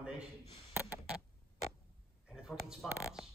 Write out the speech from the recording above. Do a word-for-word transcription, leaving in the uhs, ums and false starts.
Foundation. En het wordt iets spannends.